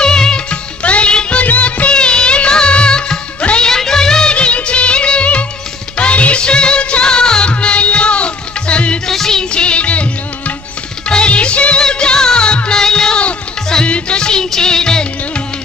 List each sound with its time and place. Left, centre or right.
0.0 s music: centre
0.5 s music: left
1.4 s music of bollywood: left
1.9 s music of bollywood: left
3.6 s music of bollywood: centre
4.4 s music of bollywood: left
5.9 s music: left
9.0 s music: centre
9.5 s music: left
13.8 s music: left